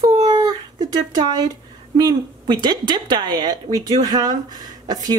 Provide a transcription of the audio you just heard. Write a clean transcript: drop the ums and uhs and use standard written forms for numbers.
For the dip dyed, I mean, we did dip dye it. We do have a few.